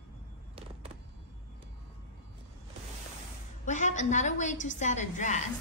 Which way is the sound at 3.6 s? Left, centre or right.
Centre.